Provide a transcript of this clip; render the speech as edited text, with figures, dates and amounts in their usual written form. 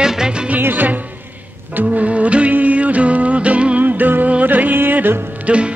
Prestiže. Du du du dum du du du dum.